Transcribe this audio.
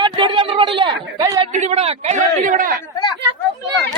ಅಡ್ಡ ಹಿಡಿದ ನೋಡಿಲ್ಲ, ಕೈ ಅಡ್ಡ ಹಿಡಿಬೇಡ, ಕೈ ಅಡ್ಡ ಹಿಡಿಬೇಡ.